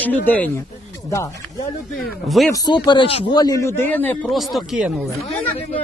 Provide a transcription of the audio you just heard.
Людині. Да. Ви всупереч волі людини просто кинули.